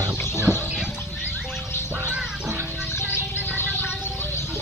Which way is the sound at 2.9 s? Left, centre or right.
Left.